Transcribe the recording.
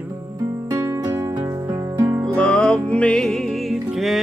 Love me.